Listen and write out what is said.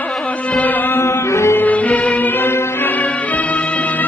کن.